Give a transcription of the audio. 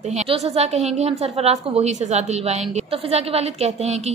हैं, जो सजा कहेंगे हम सरफराज को वही सजा दिलवाएंगे। तो फिजा के वालिद कहते हैं कि।